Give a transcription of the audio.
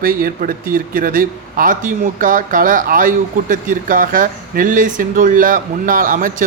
ஏற்படுத்தியிருக்கிறது. அதிமுக கள ஆய்வு கூட்டத்திற்காக நெல்லை சென்றுள்ள முன்னாள் அமைச்சர்.